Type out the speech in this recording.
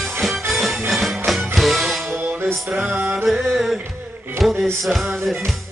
One strane vode sane.